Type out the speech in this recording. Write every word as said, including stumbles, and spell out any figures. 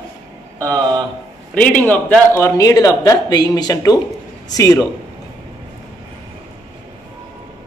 uh, reading of the or needle of the weighing machine to zero.